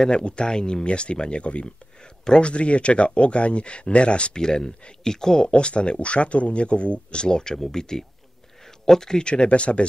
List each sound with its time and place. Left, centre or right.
0.1 s speech: left
4.4 s speech: left
5.5 s speech: left; by 9.2 s centre
9.2 s speech: left